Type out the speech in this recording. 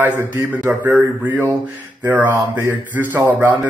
The demons are very real. They exist all around us.